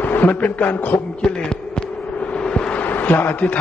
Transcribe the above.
มันเป็นการข่มกิเลส เราอธิษฐ